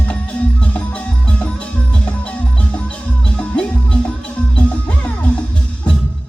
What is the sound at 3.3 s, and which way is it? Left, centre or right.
Music, left.